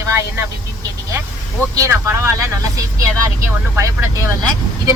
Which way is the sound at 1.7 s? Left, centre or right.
Right.